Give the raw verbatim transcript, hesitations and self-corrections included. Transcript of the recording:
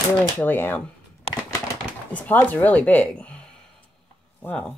Really, truly am. These pods are really big. Wow.